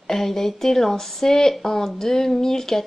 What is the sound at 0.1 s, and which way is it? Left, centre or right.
Speech, centre.